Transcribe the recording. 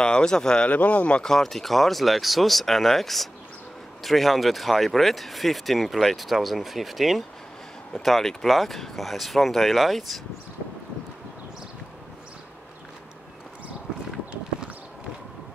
Now is available on McCarthy Cars Lexus NX 300 Hybrid, 15 plate 2015, metallic black, car has front daylights.